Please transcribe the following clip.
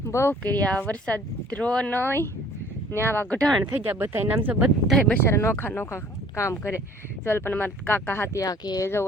બહુ કરી આ વરસાદ રો નહીં ને આવા ગઢાણ થઈ ગયા બધા. આમ તો બધા બચારા નોખા નોખા કામ કરે. ચલ પણ મારા કાકા હાથિયા કે જો.